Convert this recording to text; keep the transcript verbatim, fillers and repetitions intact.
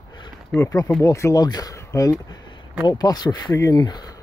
They were proper waterlogged, and all paths were frigging.